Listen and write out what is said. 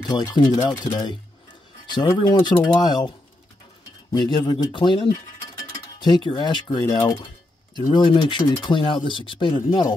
Until I cleaned it out today. So every once in a while, when you give it a good cleaning, take your ash grate out and really make sure you clean out this expanded metal.